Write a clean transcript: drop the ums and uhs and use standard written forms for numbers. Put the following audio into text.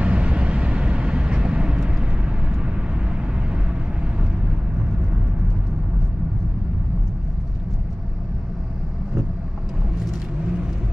(no speech)